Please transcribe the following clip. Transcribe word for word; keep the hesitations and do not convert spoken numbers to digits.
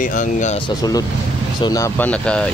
Ang uh, sa sulod. So napa naka.